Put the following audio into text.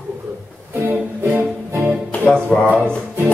Das war's.